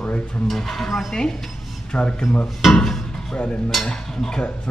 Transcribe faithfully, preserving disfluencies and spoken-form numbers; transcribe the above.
Right from the Right there. Try to come up right in there and cut through.